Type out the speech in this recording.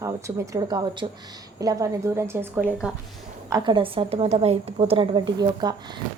కావచ్చు, మిత్రుడు కావచ్చు, ఇలా వారిని దూరం చేసుకోలేక అక్కడ సతమతమైపోతున్నటువంటి ఈ యొక్క.